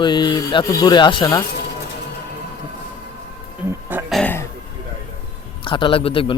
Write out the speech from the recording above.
এত দূরে আসে না। হাঁটা লাগবে দেখবেন।